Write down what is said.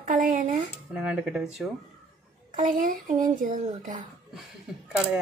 കളയാനാ? പിന്നെ കണ്ടിക്കിട്ട് വെച്ചു. കളയാൻ അങ്ങനെ ചെയ്തു കേട്ടോ. കളയാ.